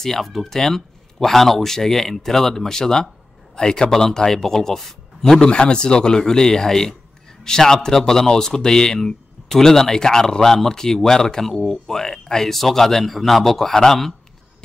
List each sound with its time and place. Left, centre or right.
0.0 s speech: centre
5.4 s speech: left